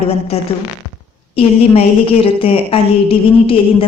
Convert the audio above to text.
ಮಾಡುವಂಥದ್ದು. ಎಲ್ಲಿ ಮೈಲಿಗೆ ಇರುತ್ತೆ ಅಲ್ಲಿ ಡಿವಿನಿಟಿ ಎಲ್ಲಿಂದ?